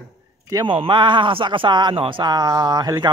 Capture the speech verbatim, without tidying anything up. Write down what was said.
Tiyan mo, mahahasa ka sa ano, sa helicopter.